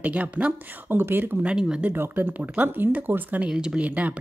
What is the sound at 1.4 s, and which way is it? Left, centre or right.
Speech, centre.